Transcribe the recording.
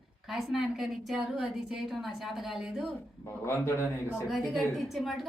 కాశీనాయనకని ఇచ్చారు, అది చేయటం నా చేత కాలేదు. భగవంతుడు నీకు ఒక గది కట్టించే మటుకు.